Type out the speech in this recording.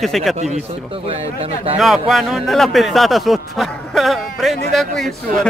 Che sei cattivissimo. No, qua non la pezzata sotto. Prendi da qui il suo.